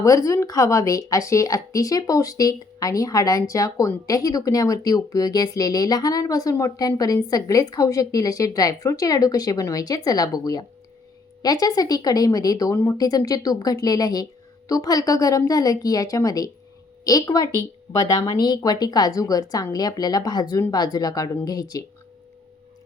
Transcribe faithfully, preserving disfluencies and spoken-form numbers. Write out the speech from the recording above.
आवर्जून खावावे असे अतिशय पौष्टिक आणि हाडांच्या कोणत्याही दुखण्यावरती उपयोगी असलेले, लहानांपासून मोठ्यांपर्यंत सगळेच खाऊ शकतील असे ड्रायफ्रूटचे लाडू कसे बनवायचे चला बघूया. याच्यासाठी कढईमध्ये दोन मोठे चमचे तूप घातलेले आहे. तूप हलकं गरम झालं की याच्यामध्ये एक वाटी बदाम आणि एक वाटी काजूगर चांगले आपल्याला भाजून बाजूला काढून घ्यायचे.